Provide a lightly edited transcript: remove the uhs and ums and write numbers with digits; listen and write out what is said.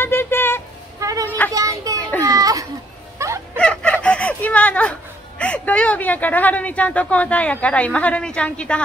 出て。はるみちゃん電話。今土曜日やからはるみちゃんと交代やから、今はるみちゃん来た。